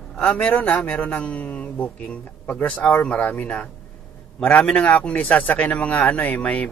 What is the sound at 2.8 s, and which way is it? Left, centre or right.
A man's voice, left.